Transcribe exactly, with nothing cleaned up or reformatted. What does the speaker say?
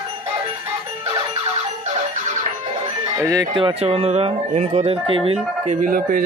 এই যে দেখতে পাচ্ছ বন্ধুরা, এনকোরের কেবিল, কেবিলও পেয়ে।